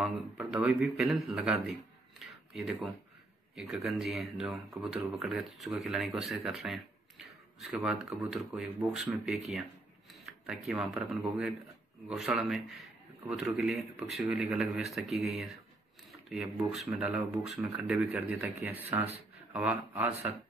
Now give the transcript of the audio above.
वहाँ पर दवाई भी पहले लगा दी। ये देखो, ये गगन जी हैं जो कबूतर को पकड़ के चुका खिलाने की कोशिश कर रहे हैं। उसके बाद कबूतर को एक बॉक्स में पैक किया ताकि वहाँ पर अपन गौशाला में कबूतरों के लिए, पक्षियों के लिए अलग व्यवस्था की गई है। तो ये बॉक्स में डाला, बॉक्स में खड्डे भी कर दिए ताकि सांस हवा आ सक।